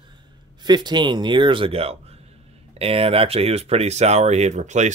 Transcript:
15 years ago. And actually, he was pretty sour. He had replaced